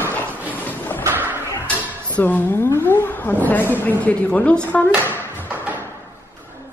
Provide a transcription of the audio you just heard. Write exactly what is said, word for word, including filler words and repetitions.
So, und Ferdi bringt hier die Rollos ran.